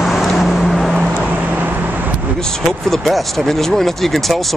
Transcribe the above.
You just hope for the best. I mean, there's really nothing you can tell someone.